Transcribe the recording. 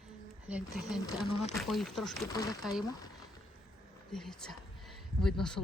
Гляньте, гляньте, а ну на такої їх трошки полякаємо. Дивіться, видно.